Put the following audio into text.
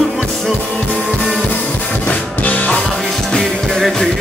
Durmuşsun ama hiçbir geleceğin.